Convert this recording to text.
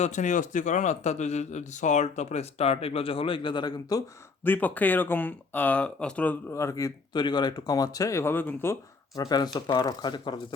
হচ্ছে নিরস্ত্রীকরণ, অর্থাৎ ওই যে সল্ট, তারপরে স্টার্ট, এগুলো যে হলো, এগুলো দ্বারা কিন্তু দুই পক্ষে এরকম অস্ত্র আর কি তৈরি করা একটু কমাচ্ছে। এভাবে কিন্তু আমরা balance of power রক্ষা করা যেতে।